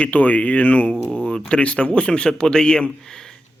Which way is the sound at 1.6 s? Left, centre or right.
Left.